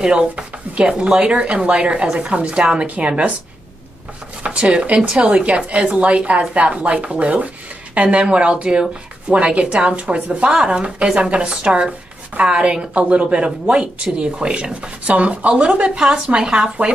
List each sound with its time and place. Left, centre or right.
0.0 s a woman's voice: centre
4.5 s a woman's voice: centre